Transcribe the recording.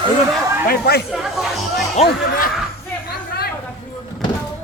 ไปไป เอา